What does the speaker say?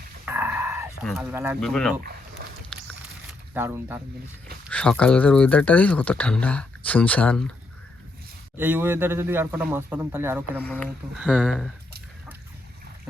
সকালবেলা একদম বিভিন্ন। পুরো দারুণ দারুণ জিনিস। সকালের ওয়েদারটা দেখছো কত ঠান্ডা, শুনশান। এই ওয়েদারে যদি আর কটা মাছ পাতাম তাহলে আরো কিরম মজা হতো। হ্যাঁ।